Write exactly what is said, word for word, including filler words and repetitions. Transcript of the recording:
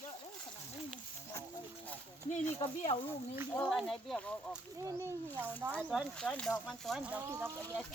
นี่นี่ก็เบี้ยวลูกนี้เบี้ยว เอออันไหนเบี้ยวก็เอาออก นี่นี่เหี่ยวเนาะ ต้นต้นดอกมันต้นดอกที่เราเบี้ยว